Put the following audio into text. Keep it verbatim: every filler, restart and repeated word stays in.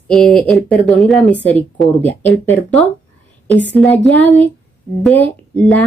Eh, el perdón y la misericordia. El perdón es la llave de la